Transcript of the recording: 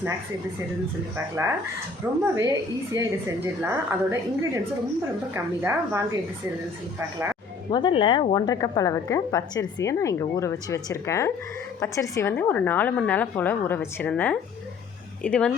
Snacks எப்படி செய்கிறதுன்னு சொல்லி பார்க்கலாம். ரொம்பவே ஈஸியாக இதை செஞ்சிடலாம். அதோட இன்க்ரீடியன்ஸும் ரொம்ப ரொம்ப கம்மி தான். வாங்க எப்படி செய்கிறதுன்னு சொல்லி பார்க்கலாம். முதல்ல 1.5 கப் அளவுக்கு பச்சரிசியை நான் இங்கே ஊற வச்சு வச்சுருக்கேன். பச்சரிசி வந்து ஒரு 4 மணி நேரம் போல் ஊற வச்சுருந்தேன். இது வந்து